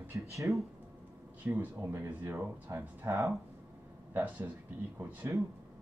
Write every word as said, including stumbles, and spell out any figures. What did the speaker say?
Compute Q. Q is omega zero times tau. That's just going to be equal to